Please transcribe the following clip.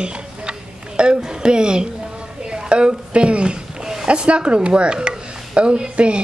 Open. Open. That's not gonna work. Open.